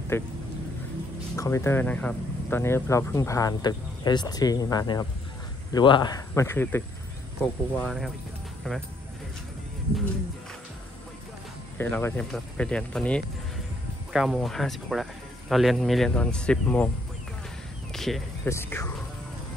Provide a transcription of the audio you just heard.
ตึก คอมพิวเตอร์นะครับ ตอนนี้เราเพิ่งผ่านตึก ST มานะครับ หรือว่ามันคือตึกโกโกวานะครับใช่ไหม โอเคเราก็จะไปเรียนตอนนี้9โมง56แล้ว เราเรียนมีเรียนตอน 10โมง โอเค let's go.